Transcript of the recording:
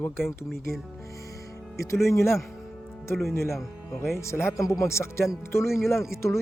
Huwag kayong tumigil. Ituloy nyo lang. Ituloy nyo lang. Okay? Sa lahat ng bumagsak dyan, ituloy nyo lang. Ituloy.